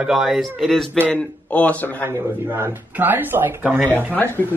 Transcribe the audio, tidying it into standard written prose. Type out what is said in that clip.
Guys, it has been awesome hanging with you, man. Can I just like come here? Can I just quickly?